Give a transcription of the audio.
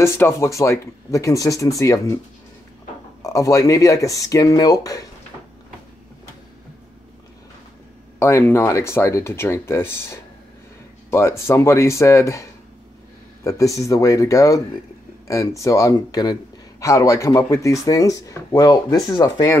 This stuff looks like the consistency of like maybe like a skim milk. I am not excited to drink this, but somebody said that this is the way to go, and so I'm gonna, how do I come up with these things? Well, this is a fan.